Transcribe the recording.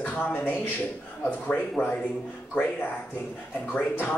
Combination of great writing, great acting, and great time.